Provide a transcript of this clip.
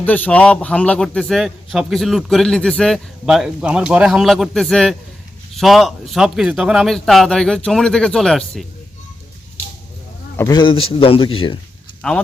সব হামলা করতেছে, সব কিছু লুট করে নিতেছে, বা আমার ঘরে হামলা করতেছে, সব কিছু। তখন আমি তাড়াতাড়ি করে চমনি থেকে চলে আসছি। আপনার সাথে এদের সাথে দ্বন্দ্ব কিসের? আমার।